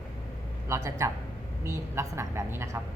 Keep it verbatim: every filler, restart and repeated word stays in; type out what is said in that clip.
เราจะจับมีดลักษณะแบบนี้นะครับ